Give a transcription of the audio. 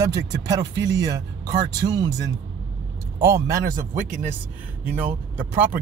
Subject to pedophilia, cartoons, and all manners of wickedness, you know, the proper.